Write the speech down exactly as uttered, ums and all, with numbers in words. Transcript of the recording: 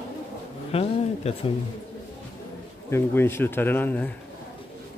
아, 대통령 영부인실 잘 해놨네.